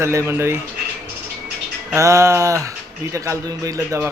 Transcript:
चाललंय मंडळी? मी तर काल तुम्ही बघितलं दवा.